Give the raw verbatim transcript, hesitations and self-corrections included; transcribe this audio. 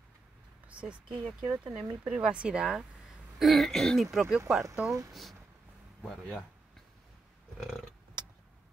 Pues es que ya quiero tener mi privacidad, mi propio cuarto. Bueno, ya.